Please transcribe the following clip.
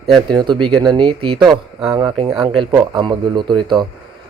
Yan, tinutubigan na ni Tito, ang aking uncle po, ang magluluto nito.